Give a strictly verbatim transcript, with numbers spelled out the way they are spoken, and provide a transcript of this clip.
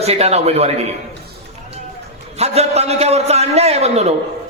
शेट्यांना उमेदवारी दिली. हा जत तालुक्यावरचा अन्याय आहे बंधूनो.